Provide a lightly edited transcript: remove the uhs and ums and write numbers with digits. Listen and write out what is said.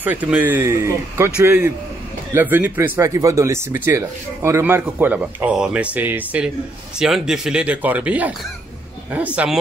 Fait, mais quand tu es l'avenue principale qui va dans les cimetières, là, on remarque quoi là-bas? Oh, mais c'est un défilé de corbillards. Hein, ça.